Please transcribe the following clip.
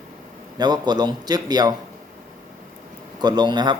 แล้วก็กดลงจึ๊กเดียว กดลงนะครับ